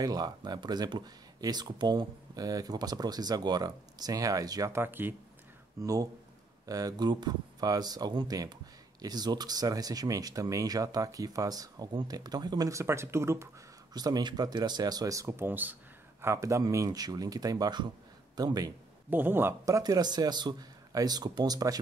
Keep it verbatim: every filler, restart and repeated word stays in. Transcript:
Lá, né? Por exemplo, esse cupom é, que eu vou passar para vocês agora, cem reais, já está aqui no é, grupo faz algum tempo. Esses outros que saíram recentemente também já está aqui faz algum tempo. Então, recomendo que você participe do grupo, justamente para ter acesso a esses cupons rapidamente. O link está embaixo também. Bom, vamos lá. Para ter acesso a esses cupons, para ativar